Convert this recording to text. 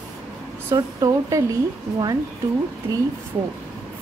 So totally 1 2 3 4.